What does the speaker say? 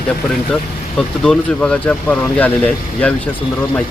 अद्यापर्यंत फक्त दोनच विभागाच्या परवानगी आलेल्या आहेत. या विषयासंदर्भात माहिती.